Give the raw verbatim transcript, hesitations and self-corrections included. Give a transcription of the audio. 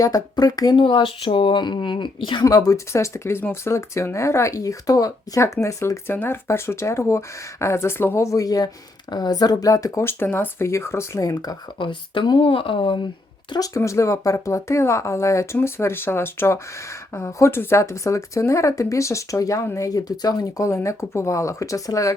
Я так прикинула, що я, мабуть, все ж таки візьму в селекціонера, і хто, як не селекціонер, в першу чергу заслуговує заробляти кошти на своїх рослинках. Ось тому трошки, можливо, переплатила, але чомусь вирішила, що хочу взяти в селекціонера, тим більше, що я в неї до цього ніколи не купувала. Хоча